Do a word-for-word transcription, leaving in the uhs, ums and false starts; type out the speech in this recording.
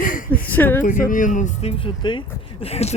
Порівняно з тим, що ти,